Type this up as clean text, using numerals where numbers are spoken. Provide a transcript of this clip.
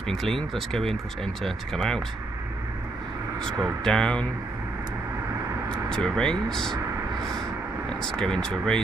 Been cleaned. Let's go in, press enter to come out. Scroll down to erase. Let's go into erase.